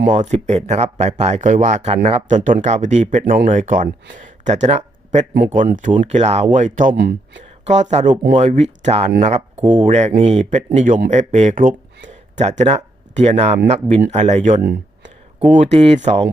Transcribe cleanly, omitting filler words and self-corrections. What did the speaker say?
ม11นะครับปลายๆก็ว่ากันนะครับต้นๆก้าวไปที่เพชรน้องเนยก่อน จะชนะเพชรมงคลศูนย์กีฬาห้วยต้ม ก็สรุปมวยวิจารณ์นะครับคู่แรกนี่เพชรนิยม FA กรุ๊ป จะชนะเทียนามนักบินอะไรยนต์ คู่ที่2